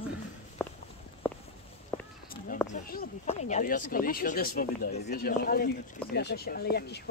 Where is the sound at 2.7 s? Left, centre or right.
Left.